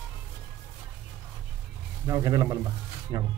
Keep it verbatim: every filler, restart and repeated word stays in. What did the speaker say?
जाओ खेले लंबा लंबा यहाँ को।